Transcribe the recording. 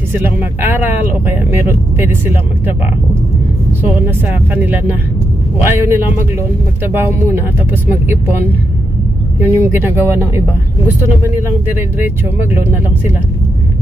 Silang mag-aral o kaya pwede silang magtrabaho. So, nasa kanila na. Kung ayaw nilang mag-loan, magtrabaho muna tapos mag-ipon. Yun yung ginagawa ng iba. Kung gusto naman nilang dire-diretso, mag-loan na lang sila.